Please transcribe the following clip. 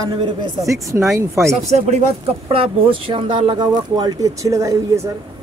रुपए सर। 695। सबसे बड़ी बात, कपड़ा बहुत शानदार लगा हुआ, क्वालिटी अच्छी लगाई हुई है सर।